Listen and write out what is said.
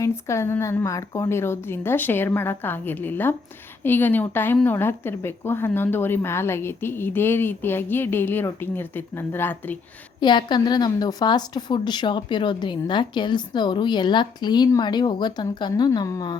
ಪಾಯಿಂಟ್ಸ್ಗಳನ್ನು ನಾನು ಮಾಡ್ಕೊಂಡಿರೋದ್ರಿಂದ ಶೇರ್ ಮಾಡೋಕ್ಕಾಗಿರಲಿಲ್ಲ. ಈಗ ನೀವು ಟೈಮ್ ನೋಡಾಕ್ತಿರ್ಬೇಕು, 11:30 ಮ್ಯಾಲೆ ಆಗೈತಿ. ಇದೇ ರೀತಿಯಾಗಿ ಡೈಲಿ ರೊಟೀನ್ ಇರ್ತೈತಿ ನಂದು ರಾತ್ರಿ. ಯಾಕಂದ್ರೆ ನಮ್ಮದು fast food shop ಇರೋದ್ರಿಂದ ಕೆಲಸದವರು ಎಲ್ಲ ಕ್ಲೀನ್ ಮಾಡಿ ಹೋಗೋ ತನಕನೂ ನಮ್ಮ.